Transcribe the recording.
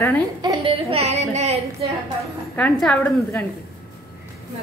എന്റെ ഒരു ഫാൻ എന്നെ വരച്ചു. കാണിച്ച അവിടെ നിന്ന് കാണിക്കും.